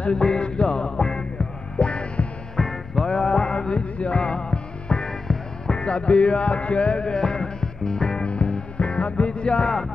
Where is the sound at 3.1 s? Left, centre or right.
Centre.